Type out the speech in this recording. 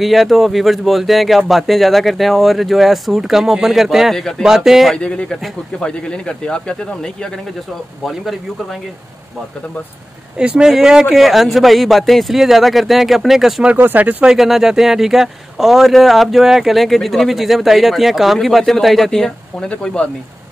है तो व्यूअर्स बोलते हैं कि आप बातें ज़्यादा करते हैं और जो है सूट कम ओपन करते हैं। बातें फायदे के लिए करते हैं, खुद के फायदे के लिए नहीं करते। आप कहते हैं तो हम नहीं किया करेंगे, जस्ट वॉल्यूम का रिव्यू करवाएंगे, बात खत्म बस। इसमें यह है कि अंश भाई बातें इसलिए ज़्यादा करते हैं कि अपने कस्टमर को सेटिस्फाई करना चाहते हैं, ठीक है। और आप जो है कह लें कि जितनी भी चीज़ें बताई जाती हैं, काम की बातें बताई जाती हैं, होने से कोई बात नहीं।